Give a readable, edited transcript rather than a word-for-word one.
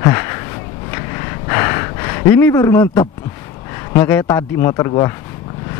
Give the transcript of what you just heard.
Ini baru mantap. Nggak kayak tadi motor gua.